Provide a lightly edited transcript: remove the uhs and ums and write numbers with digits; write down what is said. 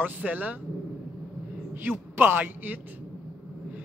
Cellar? You buy it?